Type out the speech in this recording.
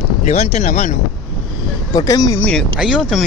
Levanten la mano. Porque mire, hay otro.